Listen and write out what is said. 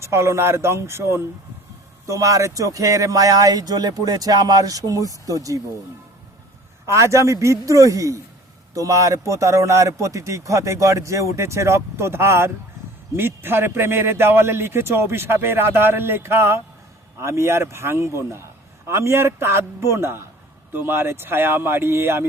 ছলনার দংশন। তোমার চোখের মায়ায় জ্বলে পুড়েছে আমার সমস্ত জীবন। আজ আমি বিদ্রোহী। তোমার প্রতারণার প্রতিটি ক্ষতে গর্জে উঠেছে রক্তধার। মিথ্যার প্রেমের দেওয়ালে লিখেছ অভিশাপের আধার লেখা। আমি আর ভাঙব না, আমি আর কাঁদব না, তোমার ছায়া মাড়িয়ে আমি।